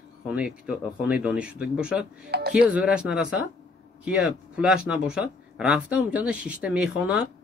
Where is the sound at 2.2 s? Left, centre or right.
Right.